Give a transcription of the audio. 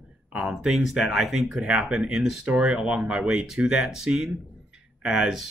Things that I think could happen in the story along my way to that scene, as